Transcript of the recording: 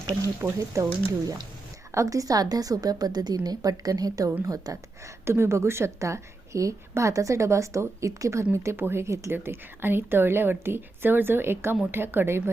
आपण हे पोहे तळून घेऊया. अगदी साध्या सोप्या पद्धतीने पटकन हे तळून होतात. तुम्ही बघू शकता, हे भाताचा डबा असतो इतके भर मी ते पोहे घेतले होते आणि तळल्यावरती जवळजवळ एका मोठ्या कढईभर.